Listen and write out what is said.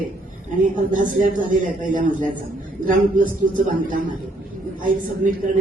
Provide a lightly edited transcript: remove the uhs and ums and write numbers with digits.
आणि अर्धा स्लॅब झालेला आहे पहिल्या मजल्याचा. ग्राउंड प्लस टूचं बांधकाम आहे. फाईल सबमिट करण्या.